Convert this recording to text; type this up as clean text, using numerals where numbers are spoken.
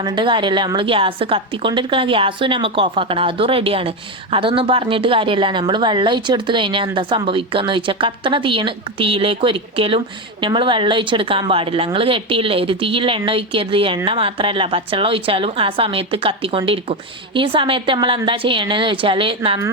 പറഞ്ഞിട്ട് കാര്യമില്ല. നമ്മൾ ഗ്യാസ് കത്തിക്കൊണ്ടിരിക്കുന്ന ഗ്യാസും നമുക്ക് ഓഫാക്കണം, അതും റെഡിയാണ്. അതൊന്നും പറഞ്ഞിട്ട് കാര്യമില്ല. നമ്മൾ വെള്ളം ഒഴിച്ചെടുത്ത് കഴിഞ്ഞാൽ എന്താ സംഭവിക്കുകയെന്ന് വെച്ചാൽ കത്തണ തീയിലേക്ക് ഒരിക്കലും നമ്മൾ വെള്ളം ഒഴിച്ചെടുക്കാൻ പാടില്ല. നിങ്ങൾ കേട്ടില്ലേ, ഒരു തീയിൽ എണ്ണ ഒഴിക്കരുത്. എണ്ണ മാത്രമല്ല, പച്ചവെള്ളം ഒഴിച്ചാലും ആ സമയത്ത് കത്തിക്കൊണ്ടിരിക്കും. ഈ സമയത്ത് നമ്മൾ എന്താ ചെയ്യേണ്ടതെന്ന് വെച്ചാൽ